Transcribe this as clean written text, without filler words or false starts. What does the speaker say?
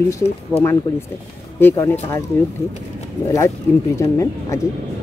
পুলিচে প্ৰমাণ কৰিছে। সেইকাৰণে তাৰ বিৰুদ্ধে লাইফ ইমপ্ৰিজনমেণ্ট আজি।